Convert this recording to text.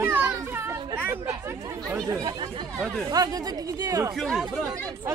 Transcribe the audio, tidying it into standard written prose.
Hadi. Hadi. Bak öteki gidiyor. Bırakıyor muyum? Bırak.